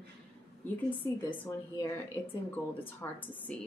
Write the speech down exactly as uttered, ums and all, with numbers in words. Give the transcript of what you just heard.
You can see this one here. It's in gold. It's hard to see.